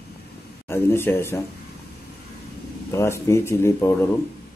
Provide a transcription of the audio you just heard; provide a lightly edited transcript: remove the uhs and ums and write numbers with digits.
അതിനുശേഷം കാശ്മീർ ചില്ലി പൗഡറും.